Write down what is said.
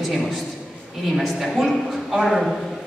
Küsimust. Inimeste hulk, arv.